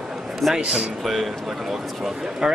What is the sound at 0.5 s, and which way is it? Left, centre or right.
Speech, centre.